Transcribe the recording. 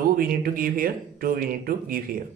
2 we need to give here, 2 we need to give here.